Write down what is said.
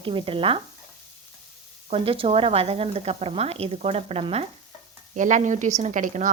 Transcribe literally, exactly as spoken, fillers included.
விட்டுடலாம். கொஞ்சம் சோறை வதங்கினதுக்கப்புறமா இது கூட இப்போ நம்ம எல்லா நியூட்ரிஷனும் கிடைக்கணும்.